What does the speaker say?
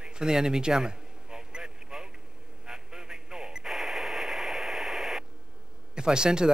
from the enemy jammer. If I center